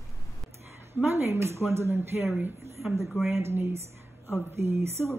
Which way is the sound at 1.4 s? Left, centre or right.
Right.